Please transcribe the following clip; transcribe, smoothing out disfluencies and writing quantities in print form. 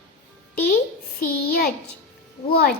TCH, watch.